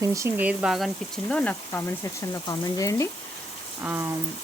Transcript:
Finishing ఏది బాగా అనిపించిందో నాకు కామెంట్ సెక్షన్లో కామెంట్ చేయండి.